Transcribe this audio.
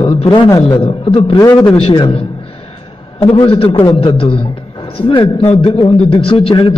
ಅದು ಪುರಾಣ ಅಲ್ಲ, ಅದು ಪ್ರಯೋಗದ ವಿಷಯ, ಅದು ಅನುಭವಿಸಿ ತಿಳ್ಕೊಳ್ಳುವಂಥದ್ದು. ಸುಮ್ಮನೆ ನಾವು ಒಂದು ದಿಕ್ಸೂಚಿ ಹೇಗೆ.